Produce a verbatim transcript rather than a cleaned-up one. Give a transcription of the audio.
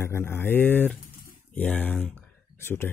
Air yang sudah.